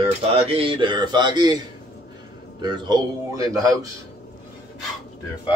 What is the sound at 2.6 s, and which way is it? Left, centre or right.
A man's voice, centre.